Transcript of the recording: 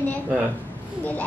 Ha.